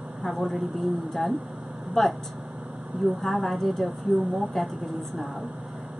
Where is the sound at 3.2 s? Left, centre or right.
Centre.